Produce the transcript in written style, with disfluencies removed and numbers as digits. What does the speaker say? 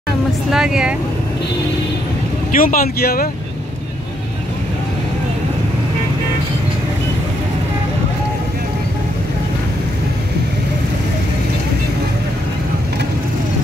मसला क्या है? क्यों बंद किया हुआ है?